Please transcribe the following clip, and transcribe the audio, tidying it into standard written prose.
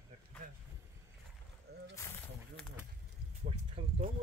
واش تخلطهم؟